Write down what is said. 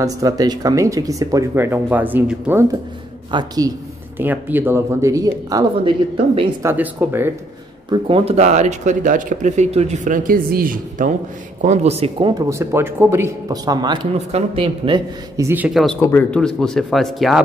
Estrategicamente, aqui você pode guardar um vasinho de planta. Aqui tem a pia da lavanderia. A lavanderia também está descoberta por conta da área de claridade que a Prefeitura de Franca exige. Então, quando você compra, você pode cobrir para sua máquina não ficar no tempo, né? Existem aquelas coberturas que você faz que abre.